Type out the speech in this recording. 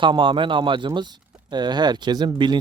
Tamamen amacımız herkesin bilinç.